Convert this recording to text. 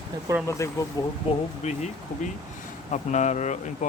এরপর আমরা দেখব বহুব্রীহি, খুবই আপনার।